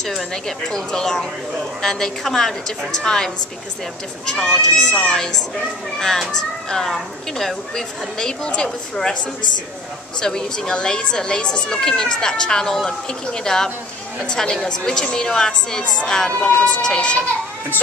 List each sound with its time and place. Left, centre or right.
0.0 s speech: centre
4.3 s speech: centre
10.2 s speech: centre